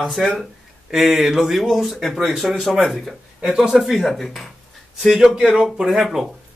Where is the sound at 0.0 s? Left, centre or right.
Centre.